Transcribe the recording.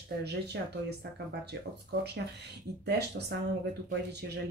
Życia, to jest taka bardziej odskocznia i też to samo mogę tu powiedzieć, jeżeli